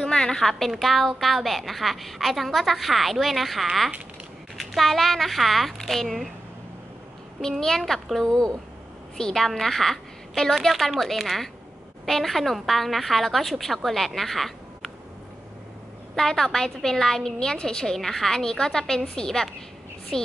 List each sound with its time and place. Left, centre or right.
0.0 s a sound: centre
0.4 s a woman's voice: centre
7.6 s a woman's voice: centre
16.2 s a woman's voice: centre